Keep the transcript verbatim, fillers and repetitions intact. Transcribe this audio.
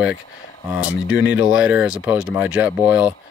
Um, you do need a lighter as opposed to my Jetboil.